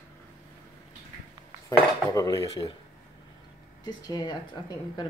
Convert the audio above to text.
I think probably if you... Just, yeah, I think we've got to.